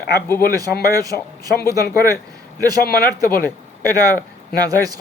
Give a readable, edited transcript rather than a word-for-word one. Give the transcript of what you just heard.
আব্বু বলে সম্বোধন করে, এটা সম্মানার্থে বলে, এটা নাজায়েজ।